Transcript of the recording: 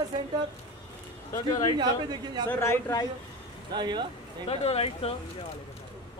Centre. Sir, to right. यहाँ पे देखिए, यहाँ sir, right right. Sir, here. Sir, to right sir.